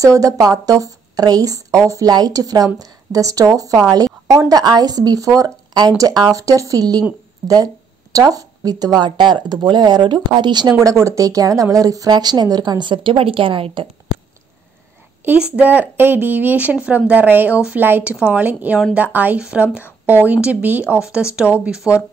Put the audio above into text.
Observe the path of rays of light from the straw falling on the ice before and after filling the trough with water. ഇതുപോലെ വേറൊരു പരീക്ഷണം കൂടെ കൊടുത്തേക്കാണ് നമ്മൾ refraction എന്നൊരു concept പഠിക്കാനായിട്ട്. Is there a deviation from the ray of light falling on the eye from point B of the straw before